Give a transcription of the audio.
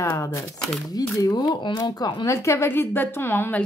Cette vidéo. On a le cavalier de bâton, hein, on a le